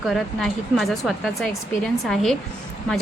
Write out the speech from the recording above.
करत नाहीत. माझा स्वतःचा एक्सपिरियन्स आहे. माझ्या.